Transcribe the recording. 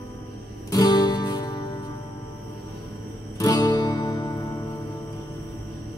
(no speech)